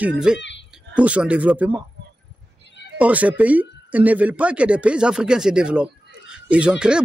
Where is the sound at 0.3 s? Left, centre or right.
Centre.